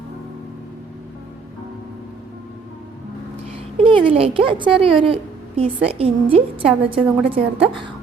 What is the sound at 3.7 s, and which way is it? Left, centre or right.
A woman's voice, right.